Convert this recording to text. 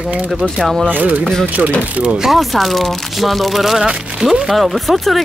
Comunque posiamola. Oh, che noccioline queste cose. Posalo. Ma no, però ora. Ma no, per forza le.